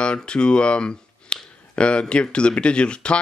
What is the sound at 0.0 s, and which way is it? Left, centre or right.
Speech, left.